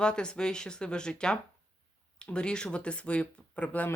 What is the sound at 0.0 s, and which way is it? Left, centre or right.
Speech, centre.